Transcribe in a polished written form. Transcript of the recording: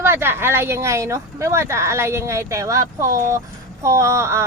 ว่าจะอะไรยังไงเนาะไม่ว่าจะอะไรยังไงแต่ว่าพอ